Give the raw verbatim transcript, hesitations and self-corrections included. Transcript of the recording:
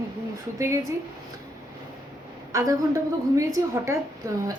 শুতে গেছি, আধা ঘন্টা মতো ঘুমিয়েছি, হঠাৎ।